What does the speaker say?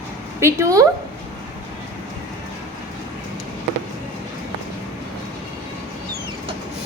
Pitu.